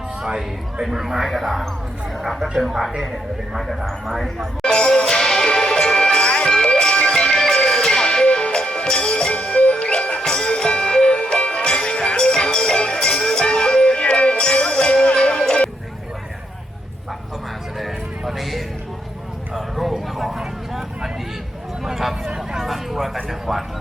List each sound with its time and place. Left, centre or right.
0.2 s a man's voice: centre
3.6 s speech: centre
4.6 s music: left
10.2 s music: centre
17.7 s music: centre
19.5 s a sound: centre
20.4 s vehicle: centre
21.8 s a man's voice: centre